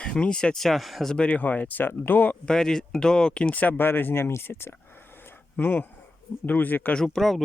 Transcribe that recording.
Місяця зберігається? До кінця березня місяця. Ну, друзі, кажу правду.